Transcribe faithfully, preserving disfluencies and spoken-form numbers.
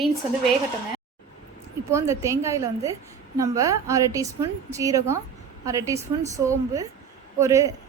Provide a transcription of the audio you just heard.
Beans வந்து வேகட்டுங்க. இப்போது இந்த தேங்காயில் வந்து நம்ம அரை டீஸ்பூன் ஜீரகம், அரை டீஸ்பூன் சோம்பு, ஒரு.